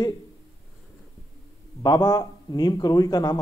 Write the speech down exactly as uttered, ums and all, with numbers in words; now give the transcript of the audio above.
बाबा नीम करोली का नाम।